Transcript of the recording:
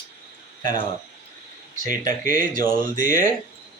ফেনা ভাব, সেইটাকে জল দিয়ে।